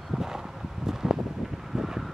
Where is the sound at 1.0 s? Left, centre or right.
Centre.